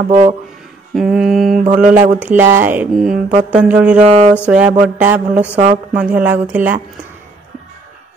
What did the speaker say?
ଭଲ ଲାଗୁଥିଲା। ପତଞ୍ଜଳିର ସୋୟା ବଡ଼ିଟା ଭଲ ସଫ୍ଟ ମଧ୍ୟ ଲାଗୁଥିଲା।